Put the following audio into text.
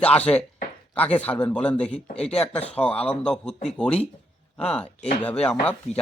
আসে, কাকে ছাড়বেন বলেন দেখি। এইটা একটা আনন্দ ফুর্তি করি। হ্যাঁ, এইভাবে আমরা পিঠা।